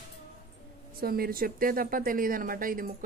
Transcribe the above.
So మీరు చెప్తే తప్ప తెలియదు అనమాట ఇది ముక్క.